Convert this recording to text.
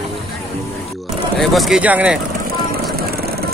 Selalu menjual. Ini Bos Kijang nih.